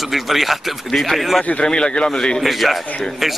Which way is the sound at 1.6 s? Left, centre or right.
Left.